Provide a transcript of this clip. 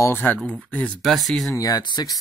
Had his best season yet, 6